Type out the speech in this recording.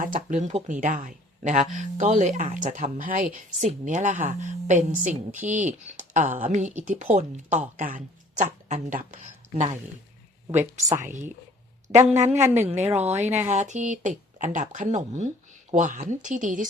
จับเรื่องพวกนี้ได้นะคะก็เลยอาจจะทำให้สิ่งนี้แหละค่ะเป็นสิ่งที่ มีอิทธิพลต่อการจัดอันดับใน เว็บไซต์ ดังนั้นค่ะ1ใน100นะคะที่ติดอันดับขนมหวานที่ดีที่